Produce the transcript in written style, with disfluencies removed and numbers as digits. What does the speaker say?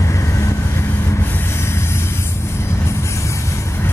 (no speech)